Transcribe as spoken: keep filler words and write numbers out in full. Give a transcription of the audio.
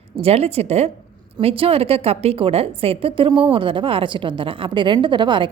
ஜலிச்சுட்டு மிச்சம் இருக்க கப்பி கூட சேர்த்து திரும்பவும் ஒரு தடவை அரைச்சிட்டு வந்துடுறேன். அப்படி ரெண்டு தடவை அரை.